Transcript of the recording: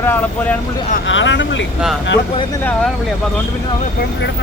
ഒരാളെ പോലെയാണ് പുള്ളി, ആളാണ് പുള്ളി. ആളെ പോലെ ഒന്നല്ല, ആളാണ് പുള്ളി. അപ്പൊ അതുകൊണ്ട് പിന്നെ നമ്മൾ എപ്പോഴും പുള്ളിയുടെ.